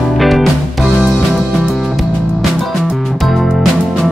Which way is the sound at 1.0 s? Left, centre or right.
Centre.